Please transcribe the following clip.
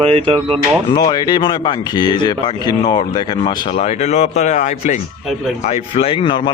এটা হলো নর। নর, এটাই মনে হয় পাঙ্খি। এই যে পাঙ্খির নর দেখেন মাশাআল্লাহ। আর এটা হলো আপনার high flying. High flying. High flying.